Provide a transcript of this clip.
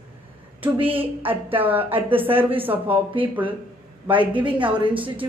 To be at the service of our people by giving our institution.